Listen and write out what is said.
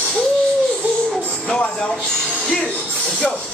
Ooh, no, I don't. Get it. Let's go.